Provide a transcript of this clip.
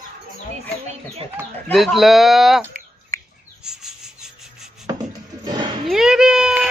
दिसलं.